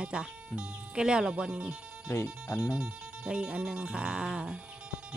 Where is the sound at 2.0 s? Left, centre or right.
Left.